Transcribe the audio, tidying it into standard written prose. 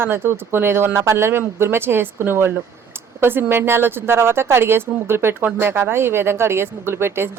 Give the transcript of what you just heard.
తనైతే ఉతుక్కునేది. ఉన్న పనులను మేము ముగ్గురమే చేసుకునేవాళ్ళు. ఇప్పుడు సిమెంట్ నేల వచ్చిన తర్వాత కడిగేసుకుని ముగ్గులు పెట్టుకుంటున్నామే కదా. ఈ విధంగా కడిగేసి ముగ్గులు పెట్టేసిన.